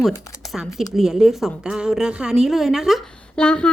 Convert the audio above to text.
หมด 30 เหรียญเลข 29 ราคานี้เลยนะคะ ราคา